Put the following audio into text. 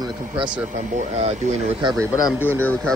The compressor if I'm doing a recovery, but I'm doing the recovery.